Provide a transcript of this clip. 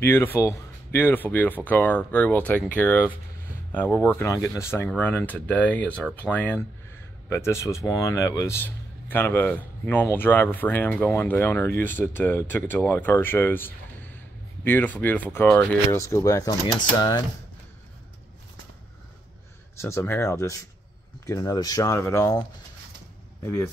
Beautiful, beautiful, beautiful car. Very well taken care of. We're working on getting this thing running today is our plan. But this was one that was kind of a normal driver for him going. The owner used it, took it to a lot of car shows. Beautiful, beautiful car here. Let's go back on the inside. Since I'm here, I'll just get another shot of it all. Maybe a